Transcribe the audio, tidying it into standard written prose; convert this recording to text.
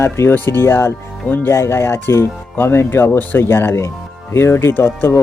প্রিয় সিরিয়াল কোন জায়গায় আছে কমেন্টে অবশ্যই জানাবেন। ভিডিওটি তথ্য।